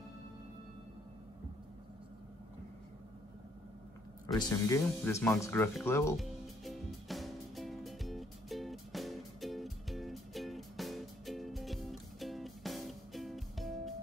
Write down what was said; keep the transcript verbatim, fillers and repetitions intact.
Resume game with max graphic level.